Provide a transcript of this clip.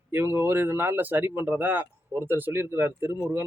இவங்க ஓரிரு நாளில் சரி பண்ணுறதா ஒருத்தர் சொல்லியிருக்கிறார், திருமுருகன்.